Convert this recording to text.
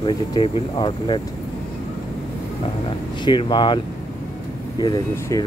Vegetable outlet, sheermal, ये देखिए शीर।